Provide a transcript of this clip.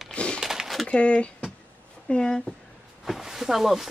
Okay, and because I love